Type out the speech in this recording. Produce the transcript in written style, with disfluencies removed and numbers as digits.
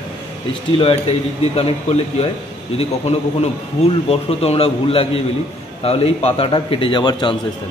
এই স্টিল ওয়্যারটা এই দিক দিয়ে কানেক্ট করলে কী হয়, যদি কখনো কখনো ভুল বশত আমরা ভুল লাগিয়ে ফেলি তাহলে এই পাতাটা কেটে যাওয়ার চান্সেস থাকে।